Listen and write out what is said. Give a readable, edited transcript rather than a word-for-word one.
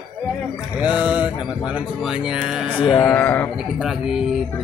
Ayo, selamat malam semuanya. Siap. Ini kita lagi.